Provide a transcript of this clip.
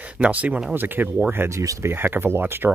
Now, see, when I was a kid, Warheads used to be a heck of a lot stronger.